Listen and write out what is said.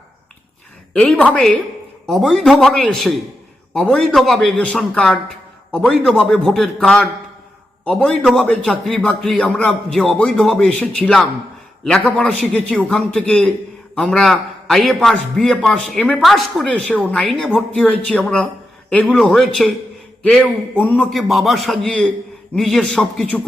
এইভাবে অবৈধভাবে এসে অবৈধভাবে রেশন কার্ড, অবৈধভাবে ভোটের কার্ড, অবৈধভাবে চাকরি বাকরি, আমরা যে অবৈধভাবে এসেছিলাম, লেখাপড়া শিখেছি ওখান থেকে, আমরা IA pass, BA pass, MA pass করে এসেও নাইনে ভর্তি হয়েছি আমরা, এগুলো হয়েছে। কেউ অন্যকে বাবা সাজিয়ে নিজের সব কিছু।